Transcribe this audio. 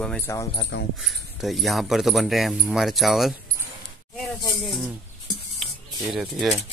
मैं चावल खाता हूँ तो यहाँ पर तो बन रहे हैं हमारे चावल। धीरे धीरे।